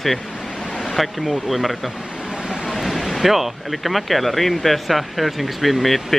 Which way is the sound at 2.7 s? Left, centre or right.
Centre.